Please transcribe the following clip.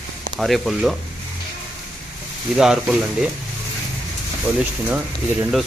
ఆరే పళ్ళు, ఇది ఆరు పళ్ళు అండి. హోలిస్టిన్. ఇది రెండో.